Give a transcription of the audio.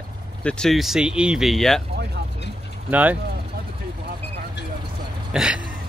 The 2CV EV yet? I haven't. No? Other people have apparently, I would say.